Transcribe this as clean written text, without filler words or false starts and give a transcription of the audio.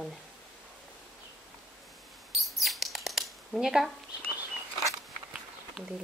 Muñeca.